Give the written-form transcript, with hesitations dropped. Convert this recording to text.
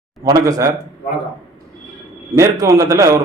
வணக்கம் சார். வணக்கம். மேற்கு வங்கத்தில் ஒரு